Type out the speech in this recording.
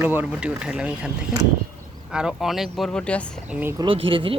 বরবটি উঠাইলাম এখান থেকে, আরও অনেক বরবটি আছে, আমি এগুলো ধীরে ধীরে।